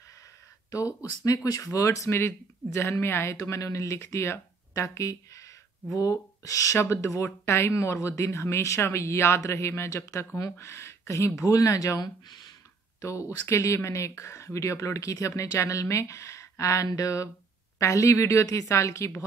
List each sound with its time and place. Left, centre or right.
0.7 s speech: left
2.0 s speech: left
13.0 s speech: left